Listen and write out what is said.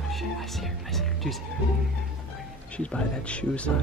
I see her, I see her. Do you see her? She's by that shoe sign.